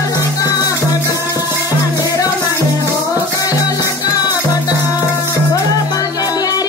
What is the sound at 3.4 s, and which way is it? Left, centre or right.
Music, left.